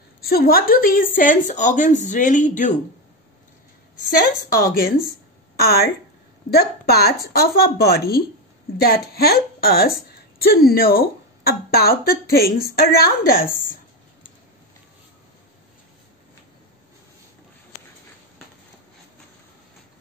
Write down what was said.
So what do these sense organs really do? Sense organs are the parts of our body that help us to know about the things around us.